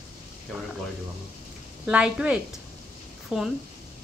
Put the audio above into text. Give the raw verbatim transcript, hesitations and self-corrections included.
ক্যামেরার কোয়ালিটি ভালো। Light weight phone.